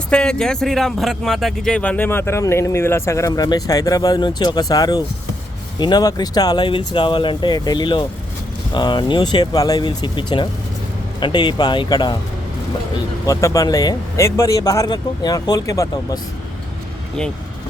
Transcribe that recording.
నమస్తే, జై శ్రీరామ్, భరత్ మాతాకి జై, వందే మాతరం. నేను మీ విలాసాగరం రమేష్. హైదరాబాద్ నుంచి ఒకసారి Innova Crysta alloy wheels కావాలంటే ఢిల్లీలో new shape alloy wheels ఇప్పించిన. అంటే ఇవి ఇక్కడ కొత్త బండ్లే. एक बार ये बाहर रखो, यहाँ खोल के बताओ बस यहीं.